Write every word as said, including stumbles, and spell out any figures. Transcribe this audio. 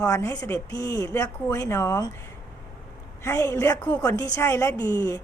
รให้เสด็จพี่เลือกคู่ให้น้อง ให้เลือกคู่คนที่ใช่และดี